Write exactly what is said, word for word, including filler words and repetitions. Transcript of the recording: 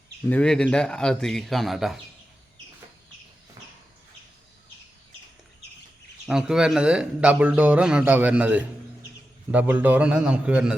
ഇനി വീടിന്റെ അകത്തേക്ക് കാണാം കേട്ടോ. നമുക്ക് വരുന്നത് ഡബിൾ ഡോറാണ് കേട്ടോ വരുന്നത്. ഡബിൾ ഡോറാണ് നമുക്ക് വരുന്നത്.